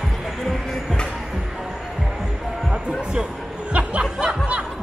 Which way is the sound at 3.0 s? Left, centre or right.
Centre.